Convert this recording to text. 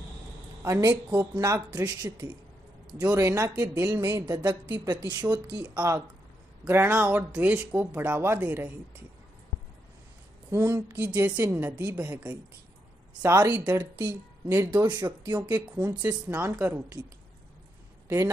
अनेक खौफनाक दृश्य थे जो रेना के दिल में धधकती प्रतिशोध की आग, घृणा और द्वेष को बढ़ावा दे रहे थे। खून की जैसे नदी बह गई थी। सारी धरती निर्दोष व्यक्तियों के खून से स्नान कर उठी थी। रेना।